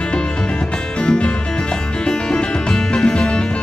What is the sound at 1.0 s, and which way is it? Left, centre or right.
Music, left.